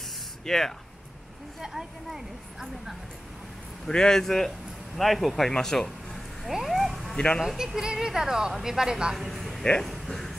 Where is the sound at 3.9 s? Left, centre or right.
Centre.